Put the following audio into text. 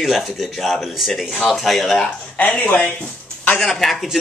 She left a good job in the city, I'll tell you that. Anyway, I got a package in